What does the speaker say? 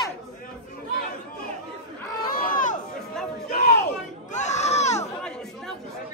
It's levels. Go! It's levels.